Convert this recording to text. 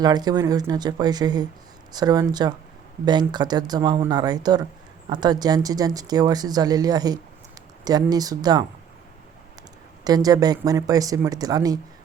लाडकी बहीण योजनेचे पैसे हे सर्वांच्या बँक खात्यात जमा होणार आहे. तर आता ज्यांचे ज्यांचे KYC झालेले आहे त्यांनीसुद्धा त्यांच्या बँकमध्ये पैसे मिळतील आणि.